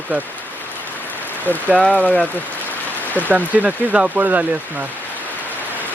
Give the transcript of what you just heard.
तर त्या बघा, तर त्यांची नक्कीच धावपळ झाली असणार.